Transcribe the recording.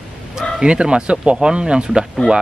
Ini termasuk pohon yang sudah tua.